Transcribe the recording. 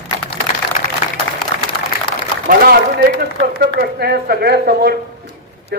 मला अजून एकच फक्त प्रश्न आहे सगळ्या समोर.